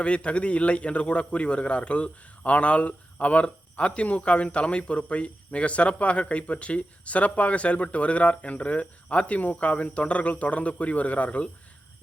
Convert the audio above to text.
தகுதி இல்லை என்று கூட கூறி வருகிறார்கள். ஆனால் அவர் அதிமுகவின் தலைமை பொறுப்பை மிக சிறப்பாக கைப்பற்றி சிறப்பாக செயல்பட்டு வருகிறார் என்று அதிமுகவின் தொண்டர்கள் தொடர்ந்து கூறி வருகிறார்கள்.